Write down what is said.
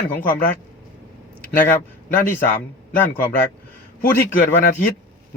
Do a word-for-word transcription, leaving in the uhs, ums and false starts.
ของความรัก นะครับ ด้านที่ สาม ด้านความรัก ผู้ที่เกิดวันอาทิตย์